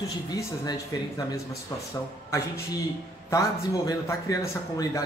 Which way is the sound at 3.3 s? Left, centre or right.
Centre.